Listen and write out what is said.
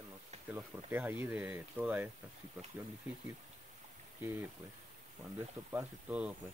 Que los proteja allí de toda esta situación difícil, que pues cuando esto pase todo pues.